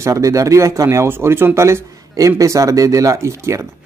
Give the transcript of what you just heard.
Empezar desde arriba, escaneados horizontales, empezar desde la izquierda.